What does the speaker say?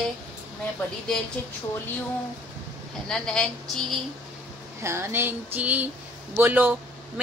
मैं बड़ी देर से छोली हूँ, है ना नैन्सी? हाँ नैन्सी बोलो।